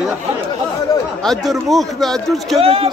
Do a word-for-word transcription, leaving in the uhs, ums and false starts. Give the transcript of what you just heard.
عنده رموك ما عندوش كامل.